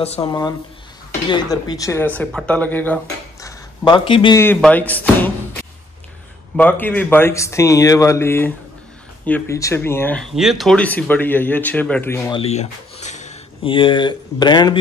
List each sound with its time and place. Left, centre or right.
0.0 s speech: left; by 5.3 s centre
6.5 s speech: centre
12.4 s speech: left